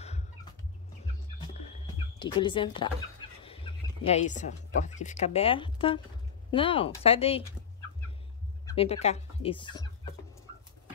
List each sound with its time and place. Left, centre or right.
2.1 s speech: centre
8.6 s speech: centre